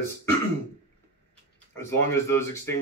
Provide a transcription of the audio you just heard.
As long as those extinguishers